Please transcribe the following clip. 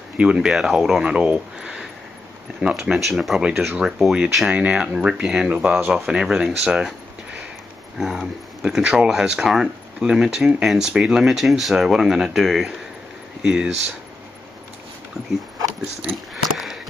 You wouldn't be able to hold on at all. Not to mention it'd probably just rip all your chain out and rip your handlebars off and everything. So the controller has current limiting and speed limiting. So what I'm going to do is, let me this thing.